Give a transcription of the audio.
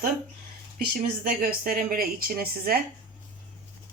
Pişimizi de göstereyim böyle içini size.